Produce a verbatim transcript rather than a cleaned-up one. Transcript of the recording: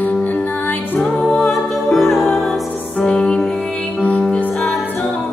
And I don't want the world to see me, 'cause I don't.